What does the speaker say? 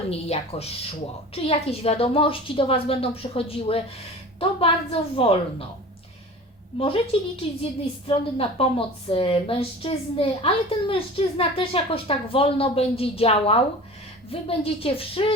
Jakoś szło. Czy jakieś wiadomości do Was będą przychodziły, to bardzo wolno. Możecie liczyć z jednej strony na pomoc mężczyzny, ale ten mężczyzna też jakoś tak wolno będzie działał. Wy będziecie